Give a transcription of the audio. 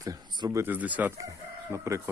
Зробити з десятки, наприклад.